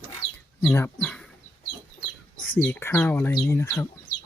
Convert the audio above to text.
นี่นะครับ สีข้าวอะไรนี้นะครับ